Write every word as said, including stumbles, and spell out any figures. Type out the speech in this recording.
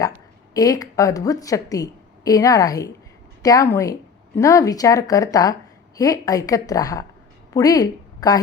एक अद्भुत शक्ती येणार आहे, त्यामुळे न विचार करता हे ऐकत राहा. पुढील काही.